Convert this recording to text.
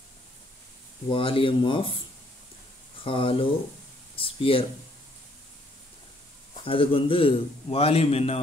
Volume of hollow sphere, அதுக்கு வந்து volume என்ன?